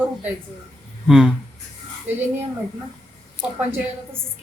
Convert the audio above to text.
उठायचं. त्याचे नियम आहेत ना. पप्पांच्या वेळेला तसंच.